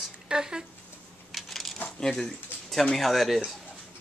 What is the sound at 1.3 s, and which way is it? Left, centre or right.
Coin, centre.